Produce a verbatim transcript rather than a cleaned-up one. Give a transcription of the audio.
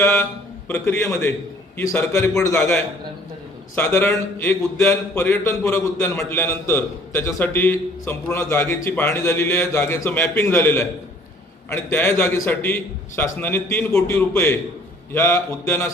प्रक्रियेमध्ये ही सरकारी पट जागा आहे. साधारण एक उद्यान, पर्यटनपूरक उद्यान म्हटल्यानंतर त्याच्यासाठी संपूर्ण जागेची पाहणी झालेली आहे, जागेचं मॅपिंग झालेलं आहे आणि त्या जागेसाठी शासनाने तीन कोटी रुपये ह्या उद्याना.